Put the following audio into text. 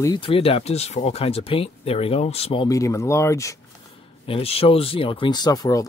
Three adapters for all kinds of paint. There we go. Small, medium, and large. And it shows, you know, Greenstuff World.